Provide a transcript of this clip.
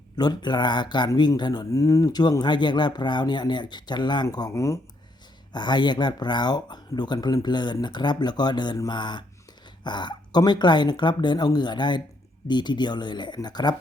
รถราการวิ่งถนนช่วงห้าแยกลาดพร้าวเนี่ยชั้นล่างของ ห้าแยกลาดพร้าวดูกันเพลินๆนะครับ แล้วก็เดินมา ก็ไม่ไกลนะครับ เดินเอาเหงื่อได้ดีทีเดียวเลยแหละนะครับ